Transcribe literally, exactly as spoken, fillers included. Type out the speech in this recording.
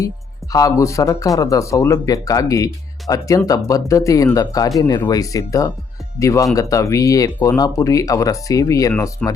ಹಾಗೂ ಸರ್ಕಾರದ ಸೌಲಭ್ಯಕ್ಕಾಗಿ ಅತ್ಯಂತ ಬದ್ಧತೆಯಿಂದ ಕಾರ್ಯನಿರ್ವಹಿಸಿದ್ದ ದಿವಂಗತ ವಿ ಎ ಕೋನಾಪುರಿ ಅವರ ಸೇವೆಯನ್ನು ಸ್ಮರಿಸಿ.